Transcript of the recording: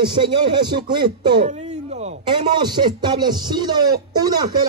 El Señor Jesucristo. Hemos establecido una relación.